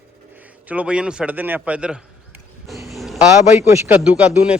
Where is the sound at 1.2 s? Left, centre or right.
Right.